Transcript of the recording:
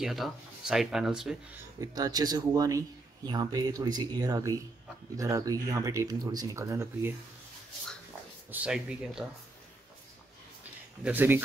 किया था side panels पे, इतना अच्छे से हुआ नहीं। यहाँ पे थोड़ी सी एयर आ गई, इधर आ गई, यहाँ पे टेपिंग थोड़ी सी निकलने लग गई है। उस साइड भी किया था, इधर से भी।